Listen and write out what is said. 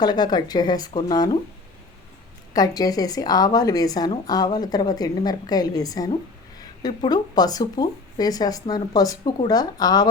ముక్కలుగా కట్ చేసేసుకున్నాను. కట్ చేసేసి ఆవాలు వేసాను. ఆవాల తర్వాత ఎండుమిరపకాయలు వేసాను. ఇప్పుడు పసుపు వేసేస్తున్నాను. పసుపు కూడా.